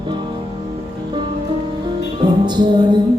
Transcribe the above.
언제는.